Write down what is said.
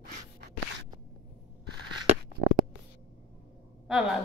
Olha lá,